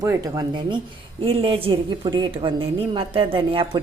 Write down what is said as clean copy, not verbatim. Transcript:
ಇಟ್ಕೊಂಡೇನಿ. ಇಲ್ಲೇ ಜೀರಿಗೆ ಪುಡಿ ಇಟ್ಕೊಂಡೇನಿ ಮತ್ತು ಧನಿಯಾ ಪುಡಿ.